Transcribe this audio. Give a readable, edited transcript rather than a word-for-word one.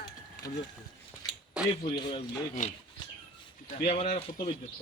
এই ফুরি, এই তুই আমার আর কত বেইজ্জত।